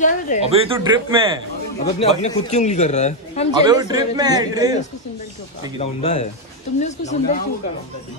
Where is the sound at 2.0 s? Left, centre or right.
Left.